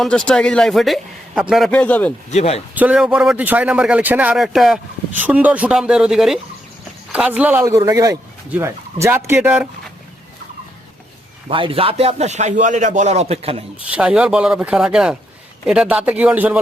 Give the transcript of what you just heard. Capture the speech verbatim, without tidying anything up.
পঞ্চাশ টাকা KG life ওয়েটে আপনারা পেয়ে যাবেন। জি ভাই। চলে যাবো পরবর্তী ছয় নাম্বার কালেকশনে। আরো একটা সুন্দর সুঠামদের অধিকারী কাজলা লাল গরু নাকি ভাই? জি ভাই। জাত কি এটার? ভাই, যাতে আপনার শাহিওয়াল, এটা বলার অপেক্ষা নাই। শাহিওয়াল বলার অপেক্ষা রাখে না। এটা দাঁতে কি কন্ডিশন?